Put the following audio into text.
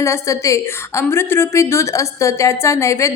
असतं ते अमृतरूपी दूध असतं, त्याचा नैवेद्य.